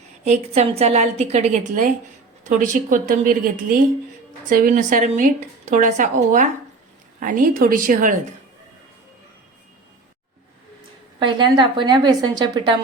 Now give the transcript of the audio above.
एक चमचा लाल तिखट घेतलं आहे, थोडीशी कोथिंबीर घेतली, चवीनुसार मीठ, थोडासा ओवा आणि थोडीशी हळद. पहिल्यांदा आपण या बेसनच्या पिठामध्ये.